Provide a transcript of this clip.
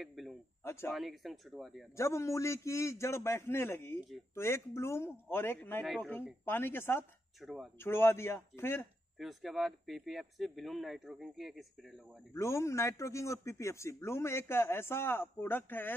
एक ब्लूम। अच्छा, पानी के संग छुटवा दिया। जब मूली की जड़ बैठने लगी तो एक ब्लूम और एक नाइट्रोकिंग पानी के साथ छुड़वा दिया। फिर उसके बाद PPFC Bloom Nitroking की एक स्प्रे लगवा दी। ब्लूम, नाइट्रोकिंग और PPFC। Bloom एक ऐसा प्रोडक्ट है।